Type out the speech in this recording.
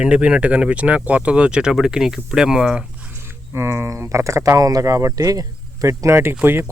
ఎండిపోయినట్టు కనిపించినా కొత్తది వచ్చేటప్పటికి నీకు ఇప్పుడే బ్రతకతా ఉంది కాబట్టి పెట్టినాటికి పోయి.